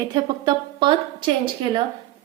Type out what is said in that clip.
इथे फक्त पद चेंज केलं.